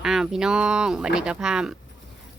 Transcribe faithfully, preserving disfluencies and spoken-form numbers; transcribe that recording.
อ้าวพี่น้องบัดนี้ก็พา